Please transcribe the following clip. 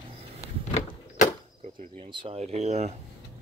Go through the inside here.